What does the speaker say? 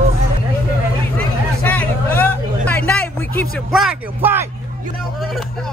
Night, we keep it rocking, pipe. You know.